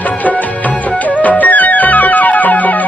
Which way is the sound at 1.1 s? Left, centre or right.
Left.